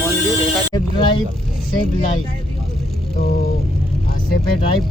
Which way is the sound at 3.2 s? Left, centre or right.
Left.